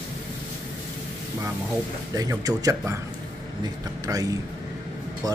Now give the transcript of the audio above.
បាទម្ហូបដែលខ្ញុំចូលចិត្តបាទនេះទឹកត្រី។